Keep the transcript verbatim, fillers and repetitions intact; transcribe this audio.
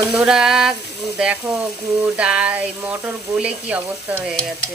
বন্ধুরা দেখো, ডাই মটর গলে কি অবস্থা হয়ে গেছে।